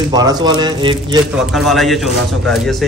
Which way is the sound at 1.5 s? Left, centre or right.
Centre.